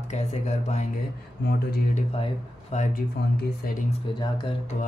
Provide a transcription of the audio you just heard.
कैसे कर पाएंगे Moto G85 5G phone की सेटिंग्स पे जाकर। तो।